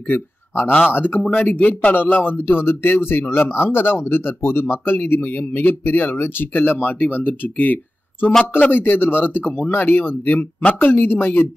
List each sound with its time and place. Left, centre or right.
0.1 s a man's voice: left
1.2 s speech: left
1.5 s speech: left
2.2 s speech: left